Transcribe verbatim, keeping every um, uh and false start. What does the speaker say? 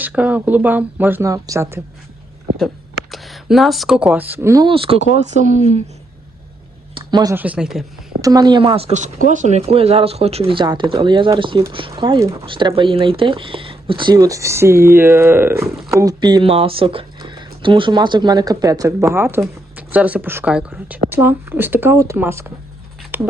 Голуба можна взяти. У нас кокос. Ну, з кокосом можна щось знайти. У мене є маска з кокосом, яку я зараз хочу взяти, але я зараз її пошукаю, що треба її знайти. Оці от всі е, толпі масок. Тому що масок в мене капець як багато. Зараз я пошукаю, коротше. Ось така от маска.